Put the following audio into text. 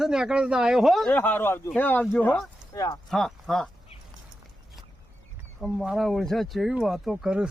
નીકળે તો આવ્યો હો. એ હારું, આવજો. એ આવજો હો. એ હા. હા હા, મારા ઓળશા કેવી વાતો કરે.